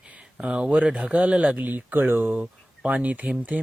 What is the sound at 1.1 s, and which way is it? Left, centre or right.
Speech, right.